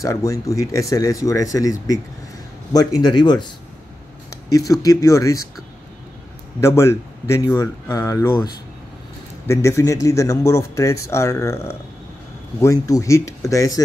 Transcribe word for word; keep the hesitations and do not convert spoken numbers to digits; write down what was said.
Are going to hit S L as your S L is big. But in the reverse, if you keep your risk double than your uh, loss, then definitely the number of trades are uh, going to hit the S L.